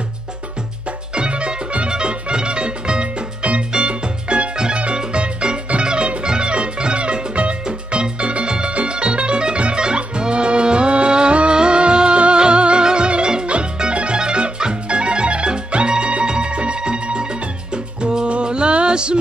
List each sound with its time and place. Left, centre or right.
1.1 s music: right
7.6 s music: right
8.2 s music: right